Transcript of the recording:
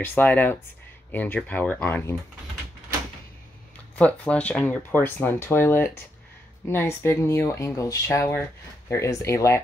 Your slide outs and your power awning. Foot flush on your porcelain toilet. Nice big neo-angled shower. There is a lap